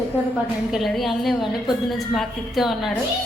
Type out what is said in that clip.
కొట్టడానికి వెళ్ళారు. వెళ్ళలేవండి, పొద్దునుంచి మాకు తిప్పుతూ ఉన్నారు.